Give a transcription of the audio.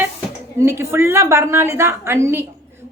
இன்னைக்கு ஃபுல்லாக பர்னாலி தான் அண்ணி.